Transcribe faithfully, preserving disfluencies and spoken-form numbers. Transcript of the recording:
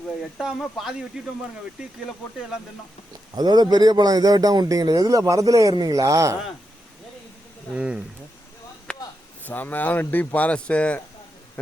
எட்டாம பாதி வெட்டிட்டோம் பாருங்க. வெட்டி கீழே போட்டு எல்லாம் தின்னோம். அதோட பெரிய பழம் இதை விட்டா விட்டீங்களே. எதுல மரத்துல ஏறுனீங்களா? ம், செமையான டீப் ஃபாரஸ்ட்டு.